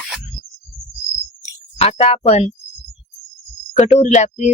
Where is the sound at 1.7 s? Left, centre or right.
Left.